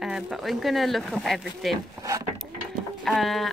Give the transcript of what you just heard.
But I'm going to look up everything.